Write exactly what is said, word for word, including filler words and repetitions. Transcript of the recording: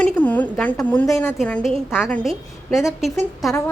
టిఫిన్కి గంట ముందైనా తినండి, తాగండి, లేదా టిఫిన్ తర్వాత.